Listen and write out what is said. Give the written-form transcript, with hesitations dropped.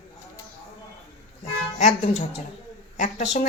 দেখো একদম ঝরঝরা, একটার সঙ্গে।